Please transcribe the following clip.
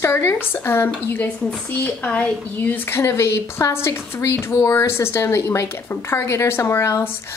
Starters, you guys can see I use kind of a plastic 3-drawer system that you might get from Target or somewhere else.